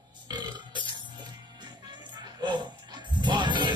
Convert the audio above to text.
Oh,